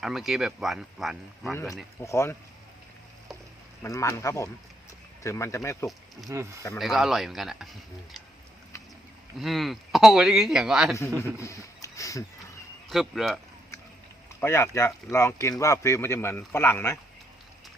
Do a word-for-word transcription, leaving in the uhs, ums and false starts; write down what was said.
อันเมื่อกี้แบบหวานหวานหวานกว่านี้ ทุกคน มันมันครับผม ถึงมันจะไม่สุก แต่มัน แต่ก็อร่อยเหมือนกันอ่ะอืมโอ้โหได้ยินเสียงก็อัน คึบเลย ก็อยากจะลองกินว่า feel มันจะเหมือนฝรั่งไหม